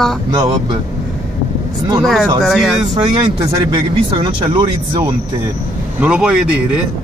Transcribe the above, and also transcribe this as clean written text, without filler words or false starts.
No, vabbè. No, non lo so, sì, praticamente sarebbe che visto che non c'è l'orizzonte, non lo puoi vedere.